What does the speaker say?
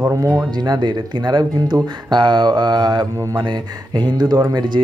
ধর্ম যিনাদের, তিনারাও কিন্তু মানে হিন্দু ধর্মের যে।